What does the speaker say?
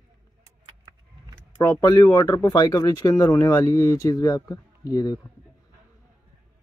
Properly waterproof high coverage के अंदर होने वाली है ये चीज़ भी आपका। ये देखो।